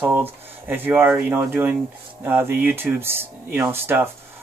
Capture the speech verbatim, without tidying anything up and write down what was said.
If you are, you know, doing uh, the YouTube's, you know, stuff.